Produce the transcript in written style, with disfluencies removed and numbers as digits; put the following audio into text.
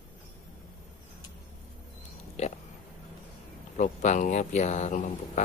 Ya, lubangnya biar membuka.